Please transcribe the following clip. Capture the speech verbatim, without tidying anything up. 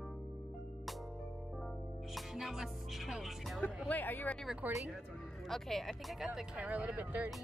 Chanel West Coast. Wait, are you already recording? Yeah, it's already recording. Okay, I think I got the camera a little bit dirty.